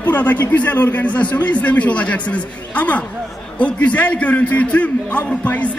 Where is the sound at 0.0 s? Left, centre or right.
Left.